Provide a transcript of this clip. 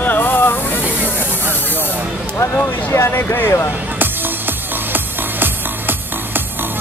我弄一下，那可以吧？